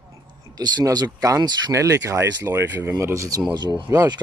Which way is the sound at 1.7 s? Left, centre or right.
Right.